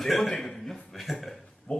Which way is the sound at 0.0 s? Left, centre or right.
Centre.